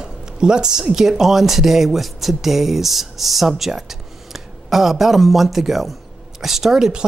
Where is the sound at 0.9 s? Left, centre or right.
Centre.